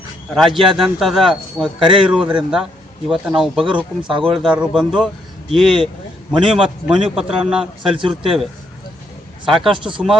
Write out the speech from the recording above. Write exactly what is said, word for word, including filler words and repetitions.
ರಾಜ್ಯಾದ್ಯಂತದ ಕರೆ ಇರುವುದರಿಂದ ಇವತ್ತು ನಾವು ಬಗರ್ ಹುಕುಂ ಸಾಗುವಳಿದಾರರು ಬಂದು ಈ ಮನವಿ ಮತ್ ಮನವಿ ಪತ್ರವನ್ನು ಸಲ್ಲಿಸಿರುತ್ತೇವೆ. ಸಾಕಷ್ಟು ಸುಮಾರು.